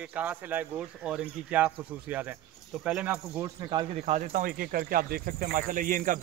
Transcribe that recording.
कहाँ से लाए गोट्स और इनकी क्या खसूसियात हैं। तो पहले मैं आपको गोट्स निकाल के दिखा देता हूँ एक एक करके, आप देख सकते हैं माशाल्लाह ये इनका।